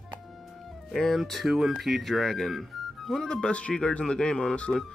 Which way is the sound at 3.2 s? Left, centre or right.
Centre.